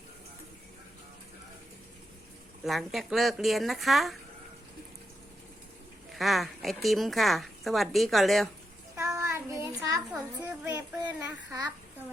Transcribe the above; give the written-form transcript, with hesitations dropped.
หลังจากเลิกเรียนนะคะ ค่ะ ไอติมค่ะ สวัสดีก่อนเร็ว สวัสดีครับ ผมชื่อเปเปอร์นะครับ